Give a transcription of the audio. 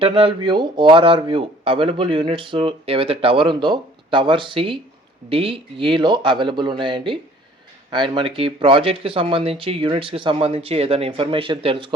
Internal view, ORR view available units ఏవైతే tower ఉందో tower C, D, ఈలో available ఉన్నాయండి. అండ్ మనకి ప్రాజెక్ట్కి సంబంధించి, యూనిట్స్కి సంబంధించి ఏదైనా ఇన్ఫర్మేషన్ తెలుసుకో.